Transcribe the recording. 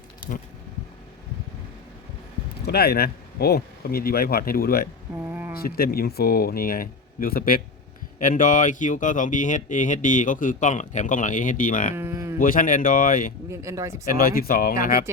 ก็ได้อยู่นะ โอ้ ก็มี device port ให้ดูด้วย อ๋อ System Info นี่ไงดูสเปค Android Q92BH AHD ก็คือกล้องแถมกล้องหลัง AHD มา อืม เวอร์ชัน Android Android 12 Android 12 นะครับ